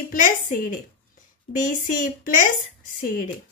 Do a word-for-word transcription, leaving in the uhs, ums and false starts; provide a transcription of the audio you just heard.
Plus C D, B C plus C D.